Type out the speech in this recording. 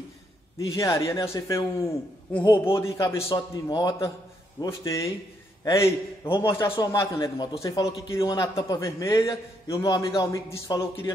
De engenharia, né? Você fez um robô de cabeçote de moto. Gostei, hein? Ei, eu vou mostrar a sua máquina, né, Mota? Você falou que queria uma na tampa vermelha e o meu amigo Almir disse, falou que queria.